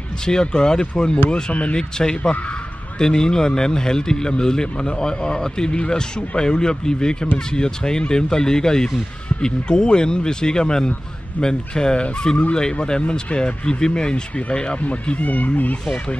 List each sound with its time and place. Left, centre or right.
0.2 s a man's voice: centre
1.5 s speech: left
1.8 s a man's voice: centre
14.8 s speech: left